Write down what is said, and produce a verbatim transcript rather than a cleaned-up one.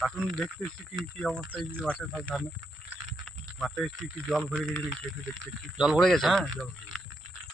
এখন দেখতে এসেছি কি কি অবস্থা, এই যে মাঠের ধান মাঠে এসেছি, কি জল ভরে গেছে নাকি সেটা দেখতে এসেছি। জল ভরে গেছে? হ্যাঁ, জল ভরে গেছে।